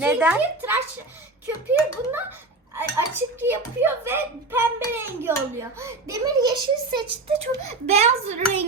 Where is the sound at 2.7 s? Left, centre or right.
Centre.